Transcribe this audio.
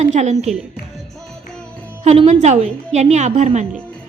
संचालन केले. हनुमंत जावळे यांनी आभार मानले.